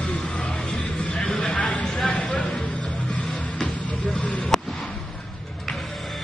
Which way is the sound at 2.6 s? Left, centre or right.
Left.